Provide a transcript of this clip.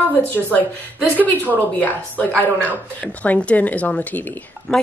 If it's just like, this could be total BS. Like, I don't know. And Plankton is on the TV. My